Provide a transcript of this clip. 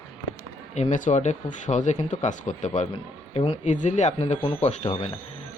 MS ওয়ার্ডে খুব সহজে কিন্তু কাজ করতে পারবেন এবং ইজিলি আপনাদের কোনো কষ্ট হবে না।